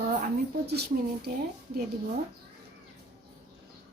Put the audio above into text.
আমি 25 মিনিটে দিয়ে দিব।